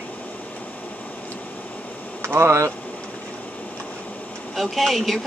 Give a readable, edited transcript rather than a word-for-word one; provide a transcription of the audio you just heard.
Alright. Okay, here.